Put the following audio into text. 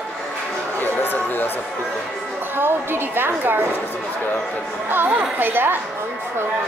Y ya le servidor ese puto. Call of Duty Vanguard. Se nos queda. Oh, I want to play that.